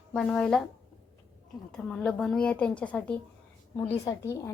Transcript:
बनवायला. तर म्हणलं बनवूया त्यांच्यासाठी, मुलीसाठी.